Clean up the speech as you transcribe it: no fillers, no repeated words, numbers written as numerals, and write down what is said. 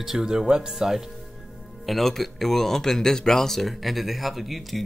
To their website and it will open this browser, and then they have a YouTube.